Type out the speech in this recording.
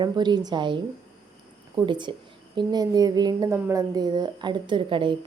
പഴംപൊരിയും ചായയും കുടിച്ച്. പിന്നെ എന്ത് ചെയ്തു, വീണ്ടും നമ്മളെന്ത് ചെയ്ത് അടുത്തൊരു കടയിൽ.